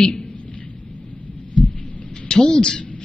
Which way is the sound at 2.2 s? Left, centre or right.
Left.